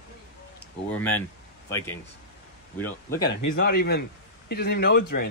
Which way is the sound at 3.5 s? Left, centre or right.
Left.